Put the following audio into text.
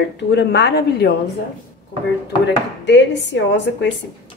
Cobertura maravilhosa, cobertura aqui deliciosa com esse